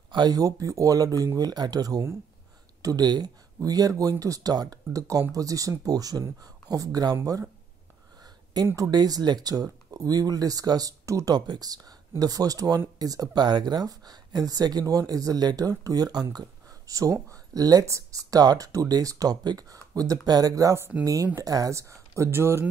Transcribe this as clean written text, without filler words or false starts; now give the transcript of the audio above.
I hope you all are doing well at your home. Today we are going to start the composition portion of grammar. In today's lecture, we will discuss two topics. The first one is a paragraph and the second one is a letter to your uncle. So let's start today's topic with the paragraph named as A Journey.